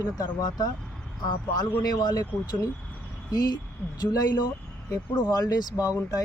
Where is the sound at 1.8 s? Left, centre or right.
Left.